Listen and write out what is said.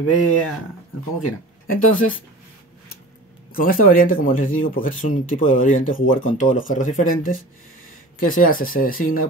Vea, como quieran. Entonces, con esta variante, como les digo, porque este es un tipo de variante, jugar con todos los carros diferentes, ¿qué se hace? Se designa